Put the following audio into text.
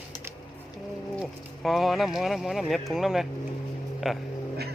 โอ้ห่อน้ำห่อน้ำห่อน้ำเน็บถุงน้ำเลย อ่ะ